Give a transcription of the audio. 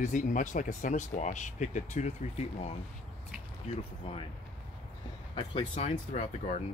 It is eaten much like a summer squash, picked at 2 to 3 feet long. It's a beautiful vine. I've placed signs throughout the garden.